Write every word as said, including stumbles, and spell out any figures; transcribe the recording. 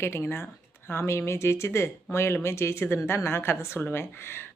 கேட்டிங்கன்னா, ஆமையுமே ஜெயிச்சுது முயலுமே ஜெயிச்சுதுன்னு தான் நான் கதை சொல்லுவேன்.